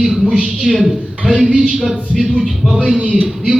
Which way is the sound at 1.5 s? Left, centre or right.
Right.